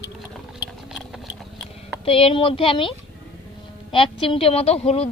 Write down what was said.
তো এর মধ্যে আমি 1 চিমটে মতো হলুদ।